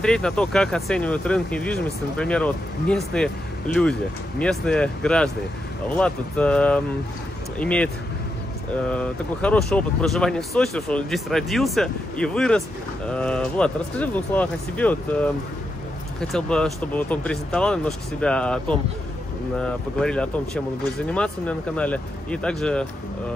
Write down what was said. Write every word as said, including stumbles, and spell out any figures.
На то, как оценивают рынок недвижимости, например, вот местные люди, местные граждане. Влад тут э, имеет э, такой хороший опыт проживания в Сочи, потому что он здесь родился и вырос. Э, Влад, расскажи в двух словах о себе. Вот, э, хотел бы, чтобы вот он презентовал немножко себя, о том, э, поговорили о том, чем он будет заниматься у меня на канале, и также э,